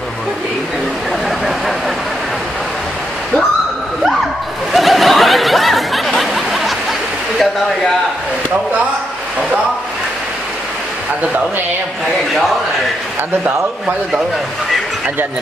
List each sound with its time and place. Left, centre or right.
4.7 s snicker: centre